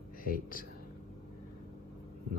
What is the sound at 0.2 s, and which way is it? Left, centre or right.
Speech, left.